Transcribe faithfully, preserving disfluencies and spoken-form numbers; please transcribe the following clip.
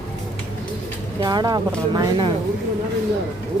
యాడ ఆపర్రా నాయన.